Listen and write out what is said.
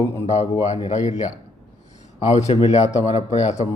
ഉണ്ടാകുവാനിടയില്ല. ആവശ്യമില്ലാത്ത മനപ്രയാസം.